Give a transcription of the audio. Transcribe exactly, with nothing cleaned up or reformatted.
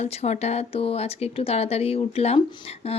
ছটা, তো আজকে একটু তাড়াতাড়ি উঠলাম।